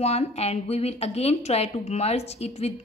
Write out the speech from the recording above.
1, and we will again try to merge it with